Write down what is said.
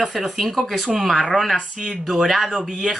005, que es un marrón así dorado viejo.